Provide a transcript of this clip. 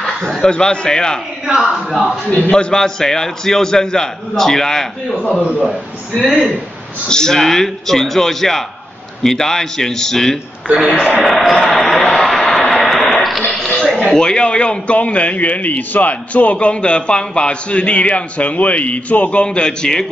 28谁啦？28谁啦？资优生是吧？起来。 10。 10，请坐下。你答案显10。我要用功能原理算，做功的方法是力量乘位移，做功的结果。